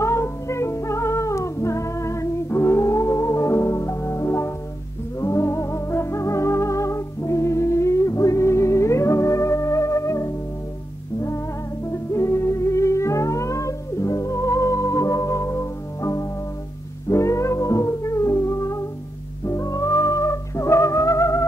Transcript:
Come and go, though the heart be weary, that the day and still do.